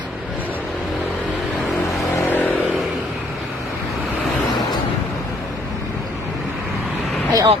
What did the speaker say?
ไปออก